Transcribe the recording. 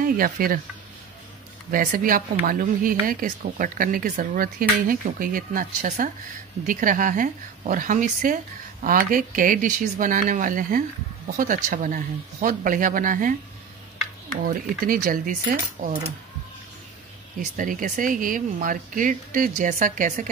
या फिर वैसे भी आपको मालूम ही है कि इसको कट करने की ज़रूरत ही नहीं है, क्योंकि ये इतना अच्छा सा दिख रहा है और हम इससे आगे कई डिशेस बनाने वाले हैं। बहुत अच्छा बना है, बहुत बढ़िया बना है और इतनी जल्दी से और इस तरीके से ये मार्केट जैसा कैसे।